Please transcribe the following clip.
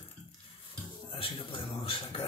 Así lo podemos sacar.